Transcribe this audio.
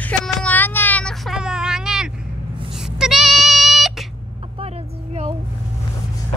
Stryk! Aparat wziął.